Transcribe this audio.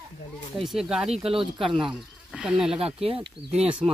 कैसे गाली गलौज करने लगा के दिनेश।